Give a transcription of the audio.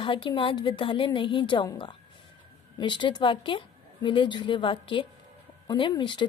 कि मैं आज विद्यालय नहीं जाऊंगा। मिश्रित वाक्य, मिले जुले वाक्य, उन्हें मिश्रित।